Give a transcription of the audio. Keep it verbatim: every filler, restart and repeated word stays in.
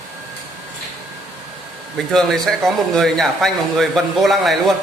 Bình thường thì sẽ có một người nhả phanh và một người vần vô lăng này luôn.